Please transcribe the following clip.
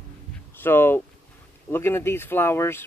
So, looking at these flowers,